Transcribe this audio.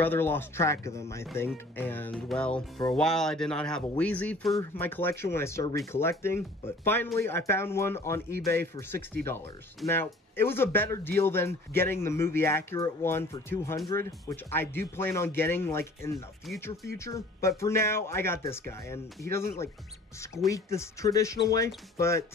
Brother lost track of him, I think, and well, for a while I did not have a Wheezy for my collection when I started recollecting, but finally I found one on eBay for $60. Now, it was a better deal than getting the movie accurate one for $200, which I do plan on getting like in the future, but for now I got this guy, and he doesn't like squeak this traditional way, but